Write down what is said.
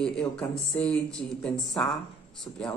Eu cansei de pensar sobre